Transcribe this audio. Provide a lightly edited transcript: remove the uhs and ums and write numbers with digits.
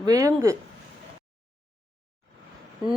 விழுங்கு.